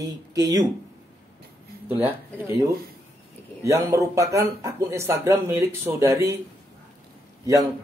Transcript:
IKU. Betul ya? Betul. IKU. Yang merupakan akun Instagram milik saudari yang